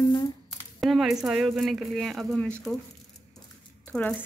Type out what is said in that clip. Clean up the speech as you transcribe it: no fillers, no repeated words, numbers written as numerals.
हमारे सारे ऑर्गन निकल गए हैं। अब हम इसको थोड़ा।